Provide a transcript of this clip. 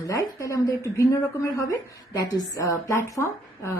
Live, তাহলে আমাদের একটু ভিন্ন রকমের হবে। That is platform.